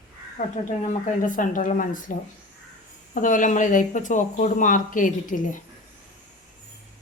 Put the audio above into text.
ഇട്ടിട്ട് നമുക്കതിന്റെ സെൻറ്ററിൽ മനസ്സിലാവും. അതുപോലെ നമ്മളിതാ ഇപ്പോൾ ചോക്കോട് മാർക്ക് ചെയ്തിട്ടില്ലേ.